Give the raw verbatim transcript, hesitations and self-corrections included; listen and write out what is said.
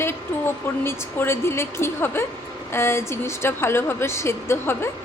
একটু ওপর নিচ করে দিলে কি হবে, জিনিসটা ভালোভাবে সেদ্ধ হবে।